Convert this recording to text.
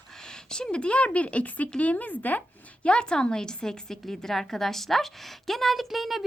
Şimdi diğer bir eksikliğimiz de yer tamlayıcısı eksikliğidir arkadaşlar. Genellikle yine